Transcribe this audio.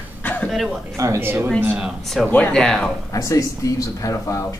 But it was. All right, so what now? So what now? I say Steve's a pedophile.